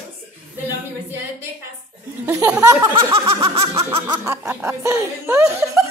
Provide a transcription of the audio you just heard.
De la Universidad de Texas. Y pues tal vez nos vayamos.